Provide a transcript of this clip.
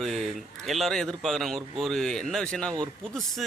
எல்லாரும் எதிர்பார்க்குறாங்க. ஒரு என்ன விஷயம்னா, ஒரு புதுசு.